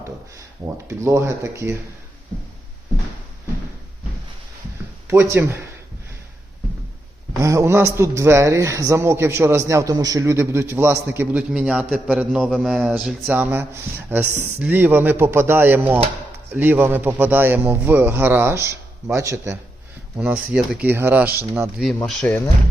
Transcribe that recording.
От, підлоги такі. Потім у нас тут двері. Замок я вчора зняв, тому що люди будуть, власники будуть міняти перед новими жильцями. Зліва ми попадаємо в гараж. Бачите? У нас є такий гараж на дві машини.